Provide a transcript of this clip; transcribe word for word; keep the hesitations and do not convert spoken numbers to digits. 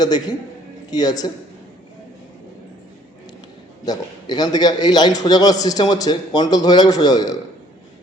দেখি কি আছে। দেখো, এখান থেকে এই লাইন সোজা করার সিস্টেম হচ্ছে কন্ট্রোল ধরে রাখবে, সোজা হয়ে যাবে।